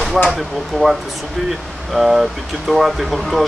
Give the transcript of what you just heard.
Влади, блокувати суди, пікетувати гуртожитки.